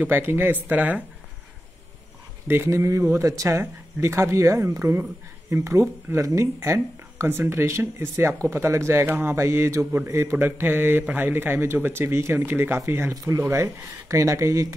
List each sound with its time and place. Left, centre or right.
0.0 s speech: right
2.4 s speech: right
2.7 s speech: right
9.0 s speech: right
10.3 s speech: right
13.1 s speech: right
13.4 s speech: right